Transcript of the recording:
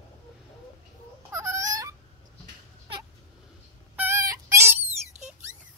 (no speech)